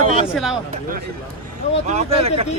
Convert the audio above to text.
300 लावा. तुम्ही काहीतरी.